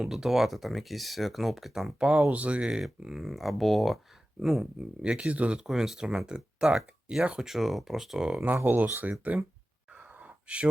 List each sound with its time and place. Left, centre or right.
0.0 s speech: centre
2.8 s speech: centre
5.0 s speech: centre
8.6 s speech: right
9.9 s gasp: right